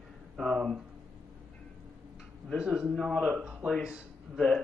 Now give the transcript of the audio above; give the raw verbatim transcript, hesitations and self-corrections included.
Um, this is not a place that.